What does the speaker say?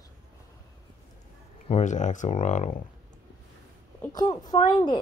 Where's Axolotl? I can't find it.